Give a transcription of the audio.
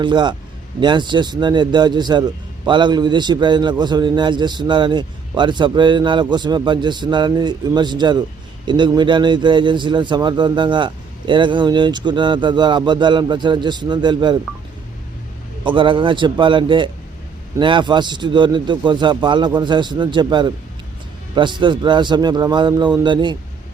Dance చేస్తుందని ఎద్దేవా చేశారు. పాలకులు విదేశీ ప్రయోజనాల కోసం నిర్ణయాలు చేస్తున్నారని, వారి స్వప్రయోజనాల కోసమే పనిచేస్తున్నారని విమర్శించారు. ఇందుకు మీడియాను, ఇతర ఏజెన్సీలను సమర్థవంతంగా ఏ రకంగా వినియోగించుకుంటున్నారో, తద్వారా అబద్ధాలను ప్రచారం చేస్తుందని తెలిపారు. ఒక రకంగా చెప్పాలంటే నయా ఫాసిస్టు ధోరణితో పాలన కొనసాగిస్తుందని చెప్పారు. ప్రస్తుత ప్రజాస్వామ్యం ప్రమాదంలో ఉందని.